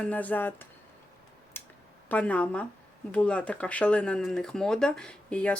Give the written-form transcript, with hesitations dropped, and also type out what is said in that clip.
Назад. Панама. Була така шалена на них мода, і я